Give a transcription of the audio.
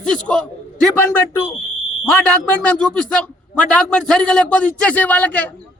తీసుకో, టిఫిన్ పెట్టు, మా డాక్యుమెంట్ మేము చూపిస్తాం, మా డాక్యుమెంట్ సరిగా లేకపోతే ఇచ్చేసే వాళ్ళకే.